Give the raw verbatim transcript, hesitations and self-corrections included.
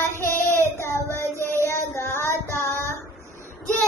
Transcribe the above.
हे तव जय गाथा.